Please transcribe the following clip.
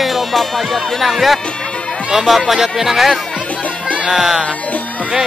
Lomba panjat pinang ya. Lomba panjat pinang guys. Nah, oke.